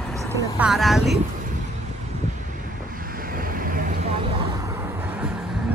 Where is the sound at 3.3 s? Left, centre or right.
Right.